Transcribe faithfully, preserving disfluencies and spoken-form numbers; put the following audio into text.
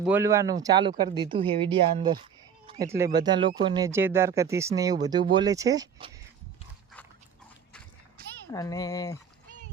બોલવાનું ચાલુ કરી દીધું છે વિડીયા અંદર, એટલે બધા લોકોને જય દ્વારકાધીશને એવું બધું બોલે છે. અને.